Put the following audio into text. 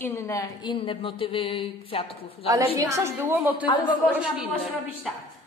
Inne motywy kwiatków. Ale większość było motywów Albo można było roślinnych. zrobić tak.